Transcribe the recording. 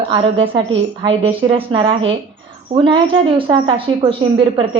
आरोग्यासाठी फायदेशीर असणार आहे. उन्हाळ्याच्या दिवसात अशी कोशिंबीर प्रत्येक.